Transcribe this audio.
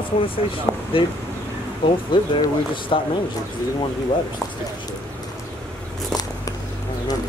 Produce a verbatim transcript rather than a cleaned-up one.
Want to say she, they both lived there. We just stopped managing because they didn't want to do letters and stupid shit. I don't remember.